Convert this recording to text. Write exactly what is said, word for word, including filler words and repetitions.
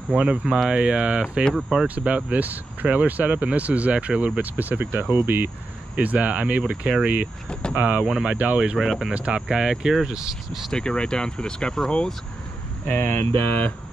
One of my uh, favorite parts about this trailer setup, and this is actually a little bit specific to Hobie, is that I'm able to carry uh, one of my dollies right up in this top kayak here. Just stick it right down through the scupper holes, and uh,